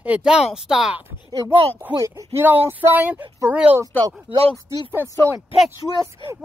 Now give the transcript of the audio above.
It don't stop. It won't quit. You know what I'm saying? For reals, though. Lopes defense so impetuous.